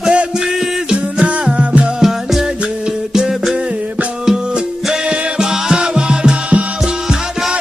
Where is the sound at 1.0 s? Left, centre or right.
Right.